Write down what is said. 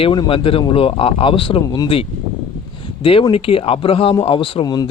దేవుని మందిరములో ఆ అవసరం ఉంది. దేవునికి అబ్రహాము అవసరం ఉంది.